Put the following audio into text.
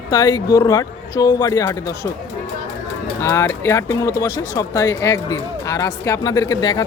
তাই গরুরহাট চৌবাড়িয়া হাটে দর্শক। আর এ হাটটি মূলত বসে সপ্তাহে একদিন। আর আজকে আপনাদেরকে দেখা।